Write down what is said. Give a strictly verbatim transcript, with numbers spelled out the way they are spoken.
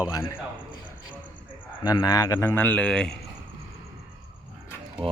บาน นั่นนากันทั้งนั้นเลย